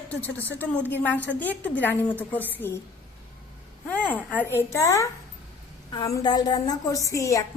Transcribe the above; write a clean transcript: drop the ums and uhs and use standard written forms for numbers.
একটু ছোট ছোট মুরগির মাংস দিয়ে একটু বিরিয়ানি মতো করছি। হ্যাঁ, আর এটা আম ডাল রান্না করছি। এক।